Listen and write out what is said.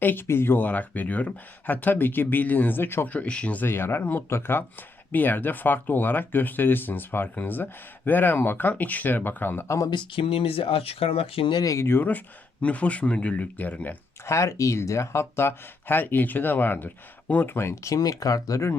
Ek bilgi olarak veriyorum. Ha, tabii ki bildiğinizde çok çok işinize yarar. Mutlaka bir yerde farklı olarak gösterirsiniz farkınızı. Veren makam İçişleri Bakanlığı. Ama biz kimliğimizi çıkarmak için nereye gidiyoruz? Nüfus müdürlüklerine. Her ilde, hatta her ilçede vardır. Unutmayın, kimlik kartları.